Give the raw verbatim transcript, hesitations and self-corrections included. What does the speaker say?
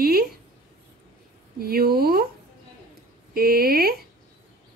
U A.